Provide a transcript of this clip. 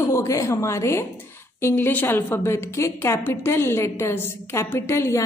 हो गए हमारे इंग्लिश अल्फाबेट के capital letters. Capital.